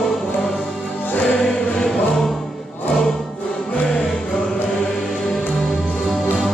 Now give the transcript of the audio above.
Sailing home, home to make.